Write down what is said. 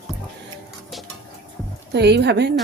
তো এইভাবে।